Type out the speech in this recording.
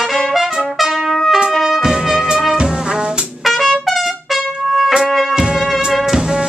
(no speech)